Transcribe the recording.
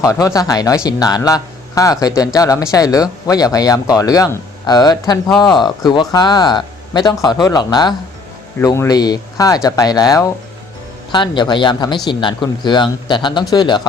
ขอโทษสหายน้อยฉินหนานล่ะ ข้าเคยเตือนเจ้าแล้วไม่ใช่หรือว่าอย่าพยายามก่อเรื่อง เออ ท่านพ่อคือว่าข้าไม่ต้องขอโทษหรอกนะ ลุงหลีข้าจะไปแล้ว ท่านอย่าพยายามทำให้ฉินหนานขุ่นเคือง แต่ท่านต้องช่วยเหลือเขา